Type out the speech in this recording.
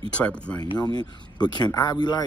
You type of thing, you know what I mean? But can I be like,